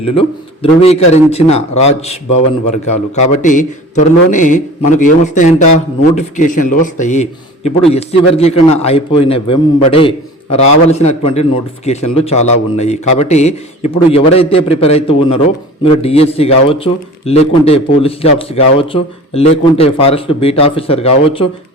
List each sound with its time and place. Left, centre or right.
0.0 s a man's voice: centre
3.4 s a man's voice: left